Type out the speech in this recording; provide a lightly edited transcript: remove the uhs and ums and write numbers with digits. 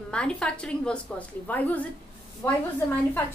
Manufacturing was costly. Why was the manufacturing